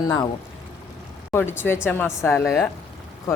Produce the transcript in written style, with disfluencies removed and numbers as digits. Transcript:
പൊടിച്ചു വെച്ച മസാല.